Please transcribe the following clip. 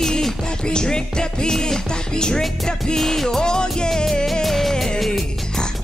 Drink that pee, drink that pee, oh yeah.